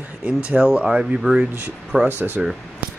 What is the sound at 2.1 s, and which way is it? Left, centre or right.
Speech, right.